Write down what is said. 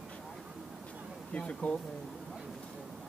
Keeps it cold.